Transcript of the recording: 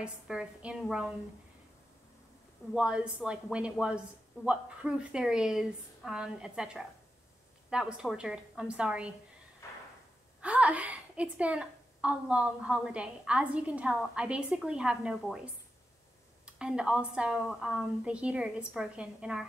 Christ's birth in Rome was, like when it was, what proof there is, etc. That was tortured. I'm sorry. It's been a long holiday. As you can tell, I basically have no voice. And also, the heater is broken in our